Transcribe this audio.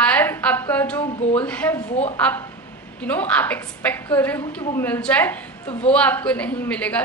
आपका जो गोल है वो आप आप एक्सपेक्ट कर रहे हो कि वो मिल जाए, तो वो आपको नहीं मिलेगा।